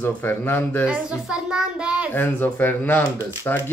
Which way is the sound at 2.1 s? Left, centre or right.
Left.